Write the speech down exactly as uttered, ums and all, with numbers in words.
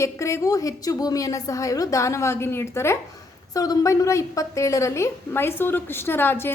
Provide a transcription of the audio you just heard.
ಎಕರೆಗೂ ಹೆಚ್ಚು ಭೂಮಿಯನ್ನು ಸಹ ಇವರು ದಾನವಾಗಿ ನೀಡ್ತಾರೆ. ಸಾವಿರದ ಒಂಬೈನೂರ ಇಪ್ಪತ್ತೇಳರಲ್ಲಿ ಮೈಸೂರು ಕೃಷ್ಣರಾಜೇಂದ್ರ.